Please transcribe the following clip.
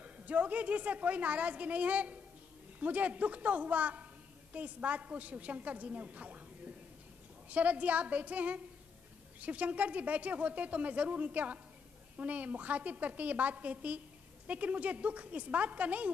जोगी जी से कोई नाराजगी नहीं है। मुझे दुख तो हुआ कि इस बात को शिवशंकर जी ने उठाया। शरद जी आप बैठे हैं, शिवशंकर जी बैठे होते तो मैं ज़रूर उन्हें मुखातिब करके ये बात कहती, लेकिन मुझे दुख इस बात का नहीं।